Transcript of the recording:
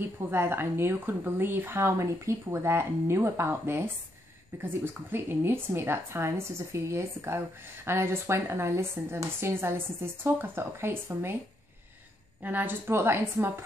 People there that I knew. I couldn't believe how many people were there and knew about this, because it was completely new to me at that time. This was a few years ago. And I just went and I listened. And as soon as I listened to this talk, I thought, okay, it's for me. And I just brought that into my